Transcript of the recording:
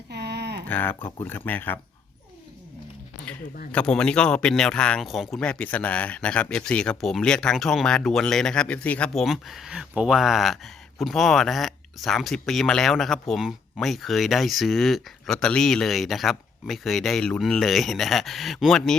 ค่ะ ครับขอบคุณครับแม่ครับ ครับผมอันนี้ก็เป็นแนวทางของคุณแม่ปริศนานะครับ FC ครับผมเรียกทางช่องมาด่วนเลยนะครับ FC ครับผมเพราะว่าคุณพ่อนะฮะ30 ปีมาแล้วนะครับผมไม่เคยได้ซื้อลอตเตอรี่เลยนะครับ ไม่เคยได้ลุ้นเลยนะฮะงวดนี้